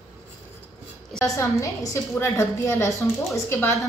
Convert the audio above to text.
इस तरह से हमने इसे पूरा ढक दिया लहसुन को। इसके बाद हम